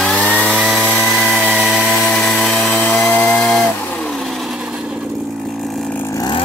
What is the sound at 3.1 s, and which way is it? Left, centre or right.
Chainsaw, centre.